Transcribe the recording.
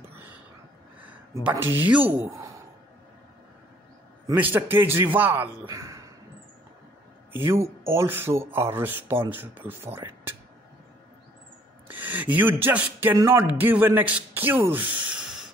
But you, Mr. Kejriwal, you also are responsible for it. You just cannot give an excuse.